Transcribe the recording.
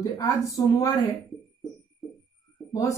आज सोमवार है। बहुत।